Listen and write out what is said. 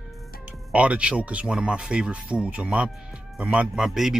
Artichoke is one of my favorite foods. When my baby